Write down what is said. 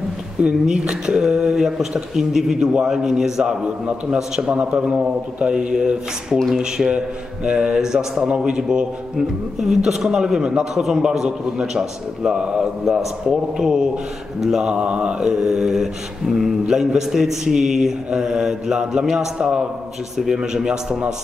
Nikt jakoś tak indywidualnie nie zawiódł, natomiast trzeba na pewno tutaj wspólnie się zastanowić, bo doskonale wiemy, nadchodzą bardzo trudne czasy dla sportu, dla inwestycji, dla miasta. Wszyscy wiemy, że miasto nas